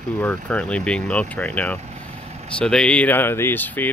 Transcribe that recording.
who are currently being milked right now. So they eat out of these feeders.